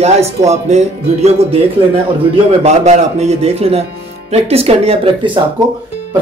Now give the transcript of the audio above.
या इसको आपने वीडियो को देख लेना है और वीडियो में बार बार आपने ये देख लेना है, प्रैक्टिस करनी है, प्रैक्टिस आपको।